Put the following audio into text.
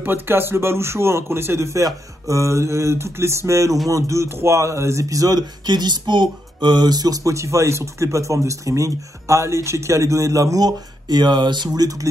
Podcast Le Balou Show, hein, qu'on essaie de faire toutes les semaines, au moins 2, 3 épisodes, qui est dispo sur Spotify et sur toutes les plateformes de streaming. Allez checker, allez donner de l'amour. Et si vous voulez toutes les